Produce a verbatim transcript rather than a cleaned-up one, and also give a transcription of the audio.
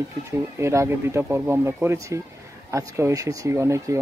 কিছু এর আগে দুইটা পর্ব আমরা করেছি, আজকেও এসেছি। অনেকে।